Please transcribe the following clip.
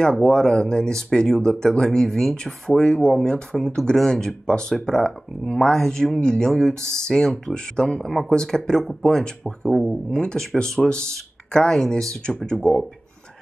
E agora, né, nesse período até 2020, o aumento foi muito grande, passou para mais de 1 milhão e 800. Então é uma coisa que é preocupante, porque muitas pessoas caem nesse tipo de golpe.